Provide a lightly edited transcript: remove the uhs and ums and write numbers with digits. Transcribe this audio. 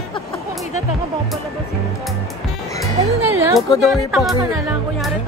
Pakita tanga, baka palabasin ka. Ano na lang? Huwag ko daw Kunyari tanga ka na lang. Kunyari.